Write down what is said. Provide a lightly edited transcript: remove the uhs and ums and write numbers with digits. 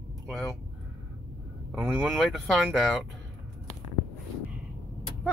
Well, only one way to find out.